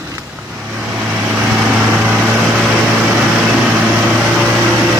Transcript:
(no speech)